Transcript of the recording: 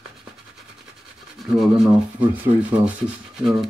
Dragunov for 3 passes. You're